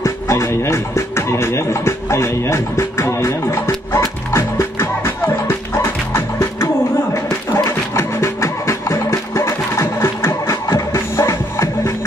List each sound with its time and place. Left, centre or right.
0.0 s speech: left
4.3 s music: left
7.2 s a sound: left
7.9 s music: left